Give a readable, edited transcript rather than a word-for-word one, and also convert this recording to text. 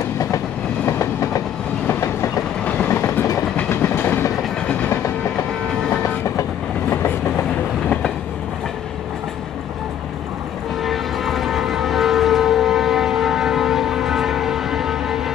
(no speech)